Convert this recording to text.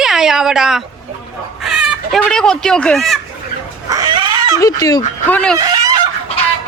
ആയാവടാ, എവിടെയാ കൊത്തി നോക്ക്. തിക്കണ്.